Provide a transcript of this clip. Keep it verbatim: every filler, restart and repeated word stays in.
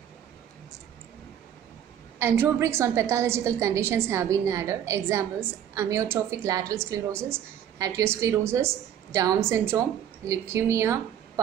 And rubrics on pathological conditions have been added. Examples: amyotrophic lateral sclerosis, arteriosclerosis, Down syndrome, leukemia,